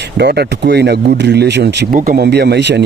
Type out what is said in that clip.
Ndio hata tukue in a good relationship. Ukamwambia maisha ni.